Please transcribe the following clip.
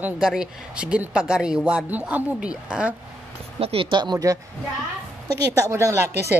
ginpagariwad mo, amo di, ah. Nakita mo dya. Nakita mo dyang Lucky